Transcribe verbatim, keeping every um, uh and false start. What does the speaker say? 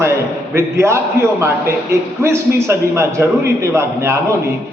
વિદ્યાર્થીઓ માટે એકવીસમી સદીમાં જરૂરી તેવા જ્ઞાનોની.